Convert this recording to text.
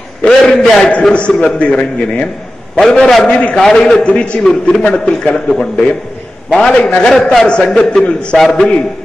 ஏர் India எக்ஸ்பிரஸில் வந்து இறங்கினேன். 11ஆம் தேதி காலையில திருச்சியில் ஒரு திருமணத்தில் கலந்து கொண்டேன். மாலை நகரத்தார் சங்கத்தின் சார்பில்